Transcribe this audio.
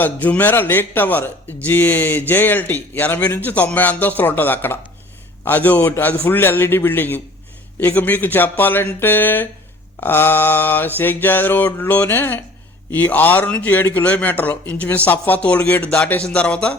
Jumeirah lake tower JLT 80 నుంచి 90 అంతస్తులు ఉంటుంది అక్కడ. అది full LED building. ఇక మీకు చెప్పాలంటే షేక్ జాయద్ రోడ్లోనే ఈ 6 నుంచి 7 కిలోమీటర్లు ఇంచుమించు సఫా టోల్ గేట్ దాటేసిన తర్వాత.